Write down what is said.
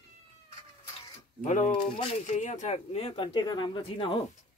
Hello, mo nang che yang chak ne contact ramro thina ho.